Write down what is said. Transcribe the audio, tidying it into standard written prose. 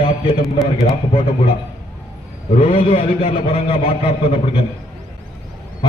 Of చేయడం కూడా వారికి రాకపోవటం కూడా రోజు అధికారుల పరంగా మాట్లాడుతున్నప్పుడు కానీ.